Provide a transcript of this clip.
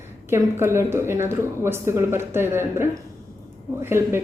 ಕೆಂಪು ಕಲರ್ದು ಏನಾದರೂ ವಸ್ತುಗಳು ಬರ್ತಾ ಇದೆ ಅಂದರೆ ಹೆಲ್ಪ್ ಬೇಕು.